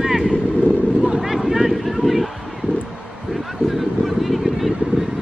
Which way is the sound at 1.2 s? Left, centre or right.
Centre.